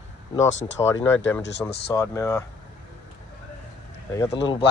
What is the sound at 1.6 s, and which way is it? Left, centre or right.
Speech, centre.